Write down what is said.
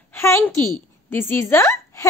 Hanky. This is a